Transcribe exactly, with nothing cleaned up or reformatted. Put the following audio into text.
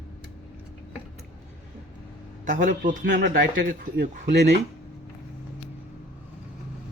তাহলে প্রথমে আমরা ডাইটটাকে খুলে নেই।